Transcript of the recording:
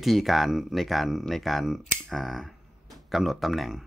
ธีการในการกำหนดตำแหน่ง